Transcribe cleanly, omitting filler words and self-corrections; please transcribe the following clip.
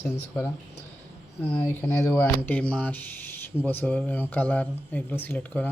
Change করা। এখানে warranty, মাস, বছর এবং কালার এগুলো সিলেক্ট করা।